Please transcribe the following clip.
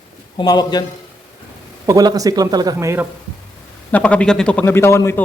Humawak dyan. Pag wala kang C-clamp talaga, mahirap. Napakabigat nito. Pag nabitawan mo ito,